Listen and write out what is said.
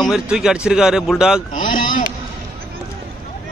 மாதிரி தூக்கி அடிச்சிருக்காரு புல்டாக்.